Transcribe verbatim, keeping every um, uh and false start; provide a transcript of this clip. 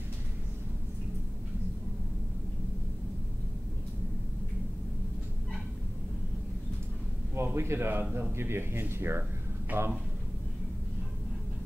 Well, we could, uh, they'll give you a hint here. Um,